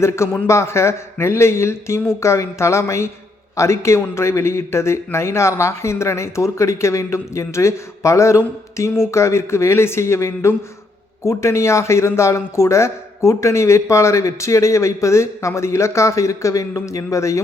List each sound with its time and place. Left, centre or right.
0.4 s speech: left